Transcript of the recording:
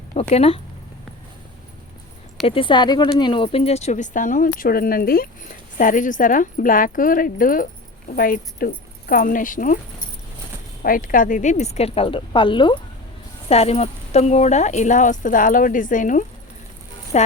ఓకేనా? ప్రతి శారీ కూడా నేను ఓపెన్ చేసి చూపిస్తాను, చూడండి. శారీ చూసారా? Black, red, white combination. White కాదు, ఇది బిస్కెట్ కలర్. పళ్ళు, శారీ మొత్తం కూడా ఇలా వస్తుంది, all over design.